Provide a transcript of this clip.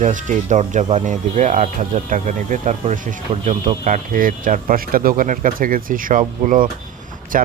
Just এই দরজা বানিয়ে দিবে, 8,000 টাকা নেবে। তারপরে শেষ পর্যন্ত কাঠের 4-5টা দোকানের কাছে গেছি, সবগুলো 4।